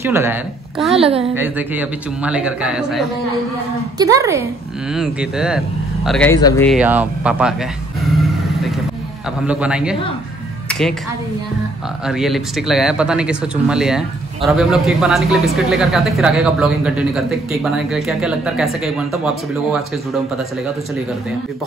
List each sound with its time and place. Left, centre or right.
0.0 s a woman's voice: centre
0.9 s a woman's voice: centre
1.3 s a woman's voice: centre
6.7 s speech: centre
8.0 s vehicle: centre
9.5 s speech: centre
10.7 s music: centre
12.1 s speech: centre